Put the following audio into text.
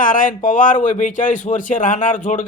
नारायण पवार, वय 42 वर्षे, राहणार.